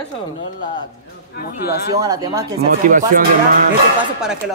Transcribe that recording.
Sino la motivación a las demás que se motivación de más. Este paso para que lo